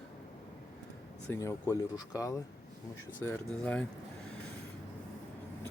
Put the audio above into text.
Синього кольору шкали, тому що це R-дизайн.